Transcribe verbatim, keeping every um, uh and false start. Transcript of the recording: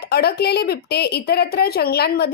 अडकलेले बिबटे इतरत्र जंगलांमध्ये.